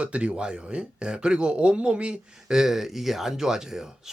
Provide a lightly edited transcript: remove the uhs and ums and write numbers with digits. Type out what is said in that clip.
것들이 와요. 예, 그리고 온몸이 이게 안 좋아져요.